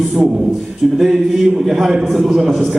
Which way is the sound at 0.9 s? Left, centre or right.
Centre.